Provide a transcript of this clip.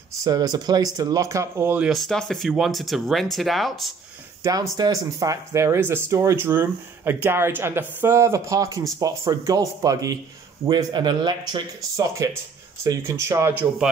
So there's a place to lock up all your stuff if you wanted to rent it out. Downstairs, in fact, there is a storage room, a garage, and a further parking spot for a golf buggy with an electric socket, so you can charge your buggy.